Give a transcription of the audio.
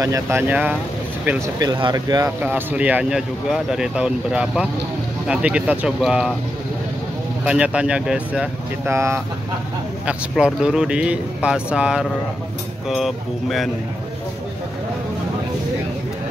Tanya-tanya, sepil-sepil harga keasliannya juga dari tahun berapa. Nanti kita coba tanya-tanya guys ya. Kita explore dulu di Pasar Kebumen.